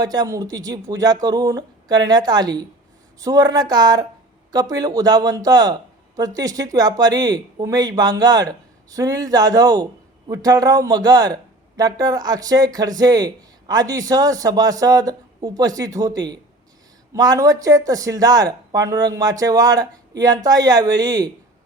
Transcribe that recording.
च्या मूर्तीची पूजा करून करण्यात आली. सुवर्णकार कपिल उदावंत, प्रतिष्ठित व्यापारी उमेश बांगड, सुनील जाधव, विठ्ठलराव मगर, डॉक्टर अक्षय खडसे आदीसह सभासद उपस्थित होते. मानवतचे तहसीलदार पांडुरंग माचेवाड यांचा यावेळी.